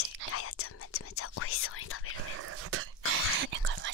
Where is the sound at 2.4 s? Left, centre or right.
Right.